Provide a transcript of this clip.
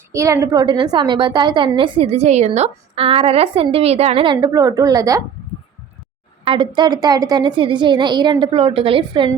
ഈ രണ്ട് പ്ലോട്ടിനും സമീപത്തായി തന്നെ സ്ഥിതി ചെയ്യുന്നു. 6.5 സെൻറ്റ് വീതമാണ് രണ്ട് പ്ലോട്ടും ഉള്ളത്. അടുത്തടുത്തായിട്ട് തന്നെ സ്ഥിതി ചെയ്യുന്ന ഈ രണ്ട് പ്ലോട്ടുകളിൽ ഫ്രണ്ട്.